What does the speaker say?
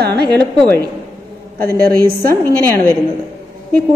എളുപ്പവഴി. അതിന്റെ റീസൺ ഇങ്ങനെയാണ് വരുന്നത്. ഇനി.